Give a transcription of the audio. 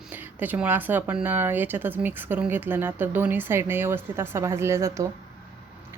त्याच्यामुळं असं आपण याच्यातच मिक्स करून घेतलं ना तर दोन्ही साईडने व्यवस्थित असा भाजला जातो.